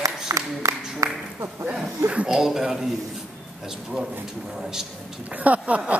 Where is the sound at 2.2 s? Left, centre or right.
Centre.